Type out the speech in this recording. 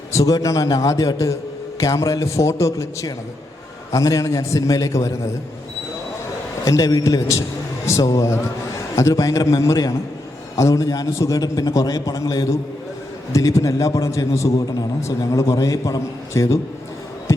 സുഖമായിട്ടാണ് എന്നെ ആദ്യമായിട്ട് ക്യാമറയിൽ ഫോട്ടോ ക്ലിക്ക് ചെയ്യണത്. അങ്ങനെയാണ് ഞാൻ സിനിമയിലേക്ക് വരുന്നത്, എന്റെ വീട്ടിൽ വെച്ച്. സോ അതൊരു ഭയങ്കര മെമ്മറിയാണ്. അതുകൊണ്ട് ഞാനും സുഖേട്ടൻ പിന്നെ കുറേ പടങ്ങൾ ചെയ്തു. ദിലീപിന് എല്ലാ പടം ചെയ്യുന്നത് സുഖേട്ടനാണ്. സോ ഞങ്ങൾ കുറേ പടം ചെയ്തു.